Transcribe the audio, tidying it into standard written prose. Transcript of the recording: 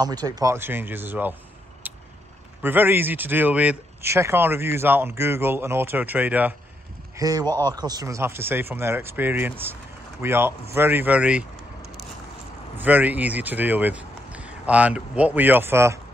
And we take part exchanges as well. We're very easy to deal with. Check our reviews out on Google and AutoTrader. Hear what our customers have to say from their experience. We are very, very, very easy to deal with. And what we offer